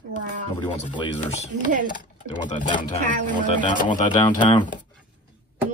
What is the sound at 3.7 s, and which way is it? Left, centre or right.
Speech, left.